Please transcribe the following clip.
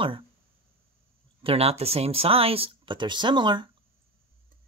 They're not the same size, but they're similar.